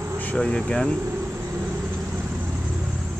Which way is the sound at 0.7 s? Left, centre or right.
Centre.